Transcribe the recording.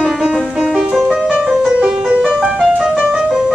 (no speech)